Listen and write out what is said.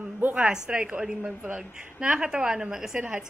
Bukas, try ko ulit mag-vlog. Nakakatawa naman kasi lahat.